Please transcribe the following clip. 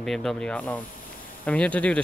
BMW Athlone. I'm here to do the